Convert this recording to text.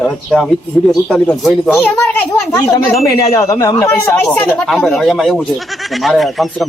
હવે ત્યાં વિડીયો ઉતારી લીધો ને જોઈ લીધો. ઈ અમારે કાંઈ જોવાનું થતું ઈ તમે ગમે ત્યાં જાઓ, તમે અમને પૈસા આપો. પૈસાની મતલબ. સાંભળ, હવે એમાં એવું છે કે મારે કમસે કમ.